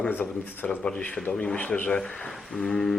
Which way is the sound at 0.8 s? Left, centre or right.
Left.